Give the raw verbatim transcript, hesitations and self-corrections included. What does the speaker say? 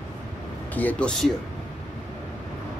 qui est aux cieux.